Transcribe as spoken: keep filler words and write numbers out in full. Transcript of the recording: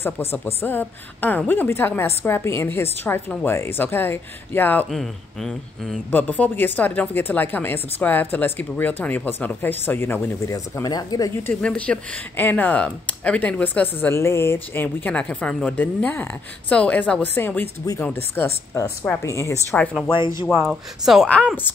Up, what's up, what's up? Um, we're gonna be talking about Scrappy and his trifling ways, okay? Y'all, mm, mm, mm. But before we get started, don't forget to like, comment, and subscribe to Let's Keep It Real. Turn on your post notifications so you know when new videos are coming out. Get a YouTube membership, and um, everything we discuss is alleged, and we cannot confirm nor deny. So as I was saying, we we gonna discuss uh, Scrappy and his trifling ways, you all. So I'm